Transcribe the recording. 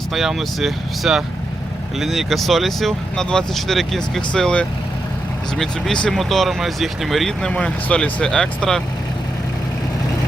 В наявності вся лінійка Солісів на 24 кінських сили з Mitsubishi моторами, з їхніми рідними, Соліси Екстра.